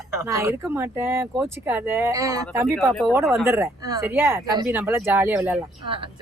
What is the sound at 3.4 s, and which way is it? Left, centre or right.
Speech, centre.